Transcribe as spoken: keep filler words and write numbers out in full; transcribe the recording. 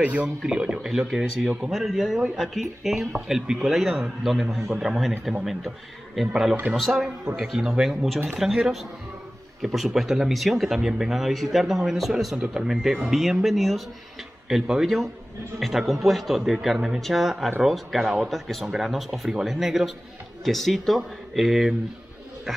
Pabellón criollo es lo que he decidido comer el día de hoy aquí en el Pico del Águila, donde nos encontramos en este momento. Eh, para los que no saben, porque aquí nos ven muchos extranjeros, que por supuesto es la misión, que también vengan a visitarnos a Venezuela, son totalmente bienvenidos. El pabellón está compuesto de carne mechada, arroz, caraotas, que son granos o frijoles negros, quesito, eh,